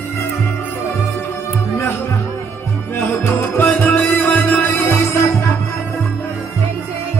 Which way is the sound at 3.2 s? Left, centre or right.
Left.